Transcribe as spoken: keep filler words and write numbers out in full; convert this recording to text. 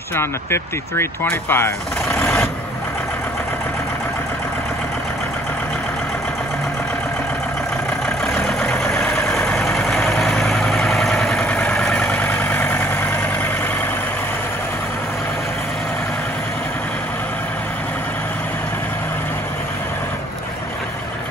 On the fifty-three twenty-five.